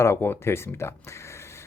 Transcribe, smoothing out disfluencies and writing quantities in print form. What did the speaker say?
라고 되어 있습니다.